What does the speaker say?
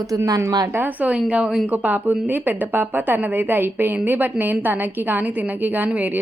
అవుతుందన్నమాట. సో ఇంకా ఇంకో పాప ఉంది, పెద్ద పాప, తనదైతే అయిపోయింది. బట్ నేను తనకి కానీ తినకి కానీ వేరియేషన్.